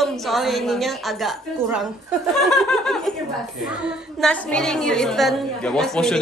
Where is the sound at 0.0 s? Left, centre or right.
Centre.